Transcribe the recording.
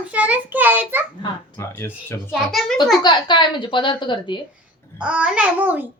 सरस खेळायचं. हा. हा, येस, चलो. आता मी पण तू काय काय म्हणजे पदार्थ करते? नाही, मूवी.